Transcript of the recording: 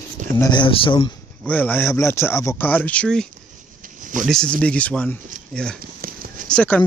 And I have some, well, I have lots of avocado tree, but this is the biggest one. Yeah, second.